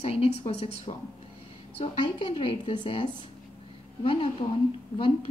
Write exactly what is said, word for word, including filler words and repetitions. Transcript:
Sin x cos x form. So I can write this as one upon one.